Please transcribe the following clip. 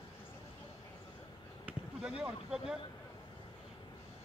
Le tout dernier, on récupère bien.